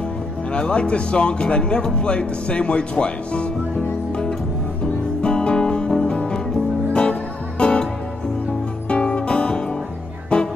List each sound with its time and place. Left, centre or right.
0.5 s speech: centre
5.2 s music: left
8.8 s music: left